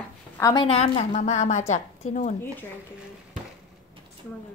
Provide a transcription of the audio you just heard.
เอาไหม่น้ำนะมาม่าเอามาจากที่นู่น You drink it. I'm not gonna.